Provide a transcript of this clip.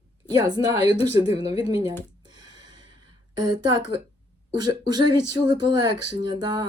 Я знаю, дуже дивно, відміняй. Так, ви уже відчули полегшення, да.